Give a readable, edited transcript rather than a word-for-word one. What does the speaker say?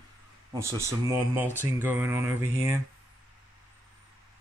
Also some more molting going on over here.